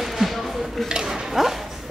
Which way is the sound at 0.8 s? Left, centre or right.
Right.